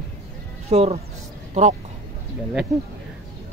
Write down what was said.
Sure Stroke. Galing.